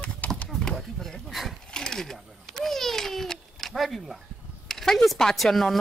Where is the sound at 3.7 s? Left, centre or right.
Centre.